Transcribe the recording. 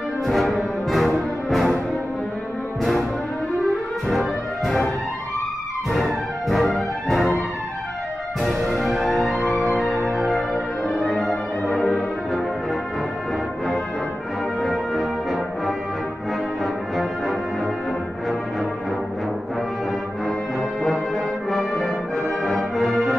(no speech)